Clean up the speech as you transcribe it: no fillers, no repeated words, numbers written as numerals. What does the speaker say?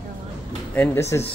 And this is